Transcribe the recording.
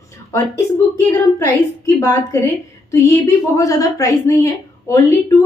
और इस बुक की अगर हम प्राइस की बात करें तो ये भी बहुत ज़्यादा प्राइस नहीं है, ओनली 200।